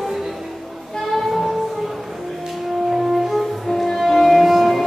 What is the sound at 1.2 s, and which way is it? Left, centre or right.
Music, centre.